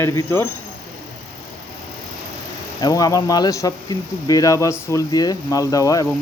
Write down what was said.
এর ভিতর। এবং আমার মালের সব কিন্তু বেড়া বা সোল দিয়ে মাল দেওয়া এবং।